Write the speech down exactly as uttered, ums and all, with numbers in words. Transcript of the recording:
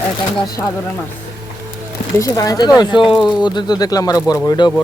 এখানকার সাগরের মাছ বেশি পানিতে যায় না। অবশ্য ওদের তো দেখলাম আরো বড় বড়, এটাও বড়।